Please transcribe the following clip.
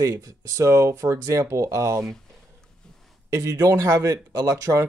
Saved. So for example, if you don't have it electronically